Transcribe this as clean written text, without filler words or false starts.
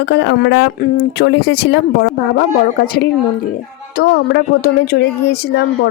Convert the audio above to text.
আমরা চলে এসেছিলাম বাবা বড় কাছারির মন্দিরে। তো আমরা প্রথমে চলে গিয়েছিলাম।